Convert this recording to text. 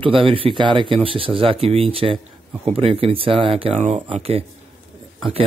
Tutto da verificare che non si sa già chi vince, ma con premio che inizierà anche l'anno, anche.